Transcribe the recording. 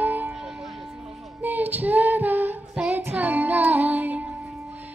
你值得被疼爱。